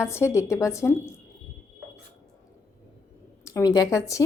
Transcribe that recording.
আছে, দেখতে পাচ্ছেন, আমি দেখাচ্ছি।